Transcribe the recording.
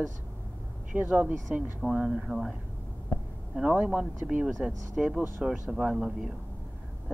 She has all these things going on in her life. And all I wanted to be was that stable source of I love you.